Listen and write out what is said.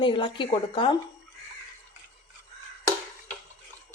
ഇളക്കി കൊടുക്കാം.